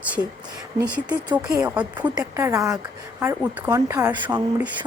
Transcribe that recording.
নিশীথের চোখে অদ্ভুত একটা রাগ আর উৎকণ্ঠার সংমিশ্রণ।